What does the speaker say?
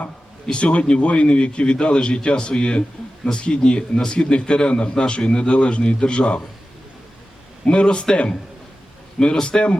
І сьогодні воїнів, які віддали життя своє на східних теренах нашої незалежної держави. Ми ростемо. Ми ростемо.